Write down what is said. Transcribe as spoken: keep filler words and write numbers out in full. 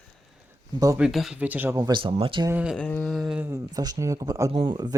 Bo w Biografii wiecie, że album Verso macie yy, właśnie jako album.